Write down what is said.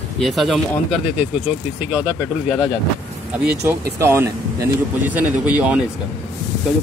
ये ऐसा जब हम ऑन कर देते हैं इसको चोक, तो इससे क्या होता है, पेट्रोल ज़्यादा जाता है। अभी ये चोक इसका ऑन है, यानी जो पोजीशन है देखो ये ऑन है इसका जो।